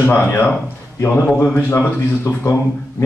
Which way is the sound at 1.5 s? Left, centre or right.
Left.